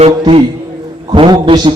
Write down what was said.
লোকটি খুব বেশি।